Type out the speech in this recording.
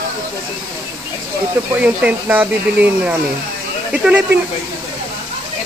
Ito po yung tent na bibilihin namin. Ito na yung.